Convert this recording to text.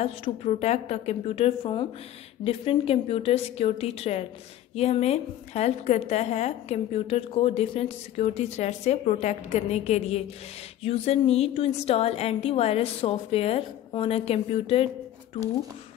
To protect a computer from different computer security threat. ये हमें help करता है कंप्यूटर को different security threat से प्रोटेक्ट करने के लिए। User need to install antivirus software on a computer to